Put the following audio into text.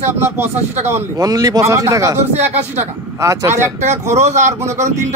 আপনার 85 টাকা only. Only 85 টাকা। ধরছে 81 টাকা। আচ্ছা। আর 1 টাকা খরচ, আর মনে করেন 3।